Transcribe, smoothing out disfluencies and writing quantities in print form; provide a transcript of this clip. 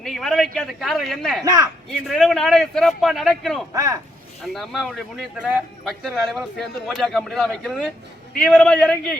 நீங்க வர வைக்காத காரணம் என்ன? இன்று இரவு நாடகம் சிறப்பா நடக்கணும். அந்த அம்மாவுடைய புண்ணியத்துல பக்தர்கள் அனைவரும் சேர்ந்து ரோஜா கம்பெனி தான் வைக்கிறது. தீவிரமா இறங்கி.